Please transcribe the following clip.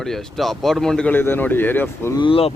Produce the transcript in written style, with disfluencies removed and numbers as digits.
ನೋಡಿ ಎಷ್ಟು ಅಪಾರ್ಟ್ಮೆಂಟ್ಗಳಿದೆ ನೋಡಿ, ಏರಿಯಾ ಫುಲ್.